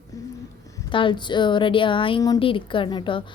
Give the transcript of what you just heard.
താളിച്ച് റെഡി ആയിക്കൊണ്ടിരിക്കുകയാണ് കേട്ടോ.